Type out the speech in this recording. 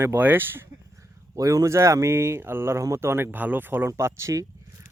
বয়স, ওই অনুযায়ী আমি আল্লাহর রহমতে অনেক ভালো ফলন পাচ্ছি।